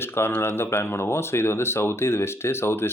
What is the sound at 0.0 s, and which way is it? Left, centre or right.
Speech, left.